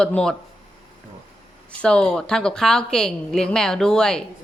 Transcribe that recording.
ดหมด โสดทำกับข้าวเก่งเลี้ยงแมวด้วย